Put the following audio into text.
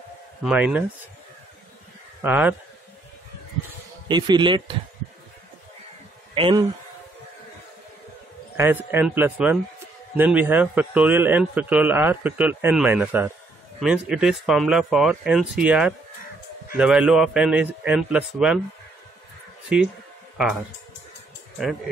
minus r. If we let n as n plus 1, then we have factorial n factorial r factorial n minus r. Means it is formula for NCR. The value of n is n plus 1 C r, and